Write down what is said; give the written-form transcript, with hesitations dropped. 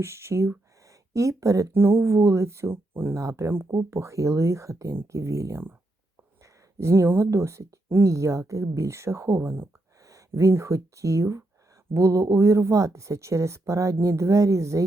Кущів і перетнув вулицю у напрямку похилої хатинки Вільяма. З нього досить, ніяких більше хованок. Він хотів було увірватися через парадні двері.